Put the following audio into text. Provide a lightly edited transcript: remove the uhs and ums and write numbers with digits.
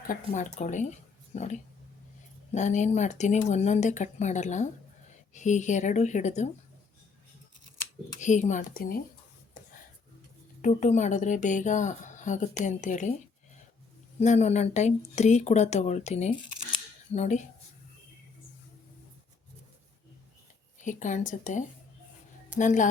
Cut ಮಾಡ್ಕೊಳ್ಳಿ. ನೋಡಿ, ನಾನೇನು ಮಾಡ್ತೀನಿ, ಒಂದೊಂದೇ ಕಟ್ ಮಾಡಲ್ಲ, ಹೀಗೆ ಎರಡು ಹಿಡಿದು ಹೀಗೆ ಮಾಡ್ತೀನಿ. ಟು ಟು ಮಾಡಿದ್ರೆ ಬೇಗ ಆಗುತ್ತೆ ಅಂಥೇಳಿ ನಾನು ಒಂದೊಂದು ಟೈಮ್ 3 ಕೂಡ ತೊಗೊಳ್ತೀನಿ. ನೋಡಿ, ಹೀಗೆ ಕಾಣಿಸುತ್ತೆ. ನಾನು.